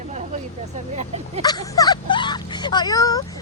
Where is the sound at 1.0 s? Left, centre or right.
Right.